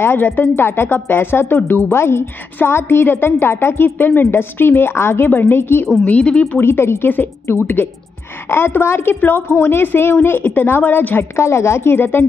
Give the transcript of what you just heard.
रतन टाटा का पैसा तो डूबा ही, साथ ही रतन टाटा की फिल्म इंडस्ट्री में आगे बढ़ने की उम्मीद भी पूरी तरीके से टूट गई। एतबार के फ्लॉप होने से उन्हें इतना बड़ा झटका लगा कि रतन